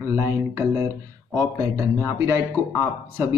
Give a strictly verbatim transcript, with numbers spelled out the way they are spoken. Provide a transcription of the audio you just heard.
Line, colour और pattern में। आप राइट को आप सभी।